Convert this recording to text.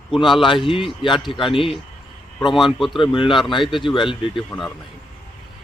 कुणालाही या ठिकाणी प्रमाणपत्र मिळणार नाही, त्याची व्हॅलिडिटी होणार नाही.